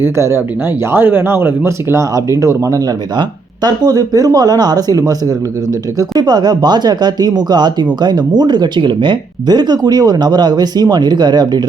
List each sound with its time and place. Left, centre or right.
0.0 s speech: right
3.2 s speech: right
6.0 s speech: right